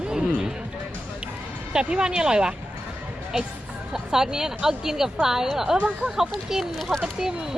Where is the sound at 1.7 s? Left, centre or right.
Right.